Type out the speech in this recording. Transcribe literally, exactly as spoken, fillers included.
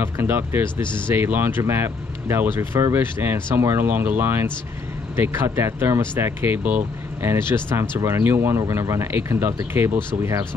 Conductors. This is a laundromat that was refurbished, and somewhere along the lines they cut that thermostat cable, and it's just time to run a new one. We're gonna run an eight conductor cable so we have some.